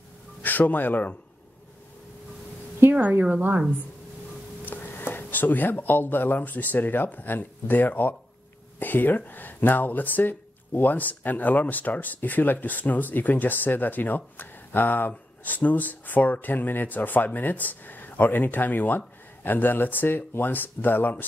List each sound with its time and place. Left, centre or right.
0.4 s speech: left
2.9 s speech: right
4.6 s speech: left